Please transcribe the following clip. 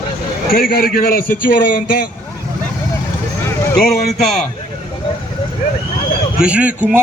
ಕೈಗಾರಿಕೆಗಳ ಸಚಿವರಾದಂಥ ಗೌರವಾನ್ವಿತ ಎಚ್.ಡಿ. ಕುಮಾರ್.